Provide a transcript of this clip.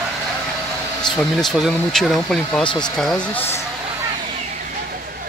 As famílias fazendo mutirão para limpar suas casas.